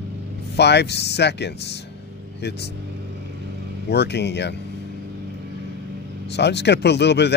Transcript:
5 seconds. It's working again. So I'm just going to put a little bit of